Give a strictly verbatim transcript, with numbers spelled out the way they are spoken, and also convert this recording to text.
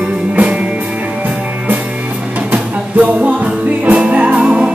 I don't wanna leave now.